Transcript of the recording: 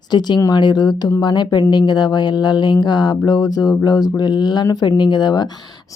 Stitching ಮಾಡಿರೋದು ತುಂಬಾ pending ಇದಾವೆ. ಎಲ್ಲ ಲೆಹಂಗಾ, ಬ್ಲೌಸ್ಗಳು ಎಲ್ಲನೂ ಪೆಂಡಿಂಗ್ ಇದಾವೆ.